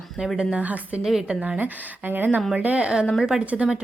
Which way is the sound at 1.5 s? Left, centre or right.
Right.